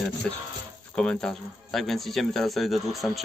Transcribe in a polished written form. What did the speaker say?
Napisać w komentarzu. Tak więc idziemy teraz sobie do dwóch samczyków.